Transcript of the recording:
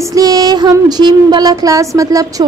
इसलिए हम जिम वाला क्लास मतलब।